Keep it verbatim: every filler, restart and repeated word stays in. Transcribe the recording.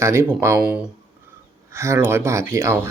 ตอนนี้ผมเอา ห้าร้อย บาทพี่เอา